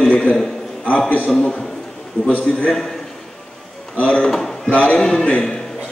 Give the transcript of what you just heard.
लेकर आपके सम्मुख उपस्थित है। और प्रारंभ में।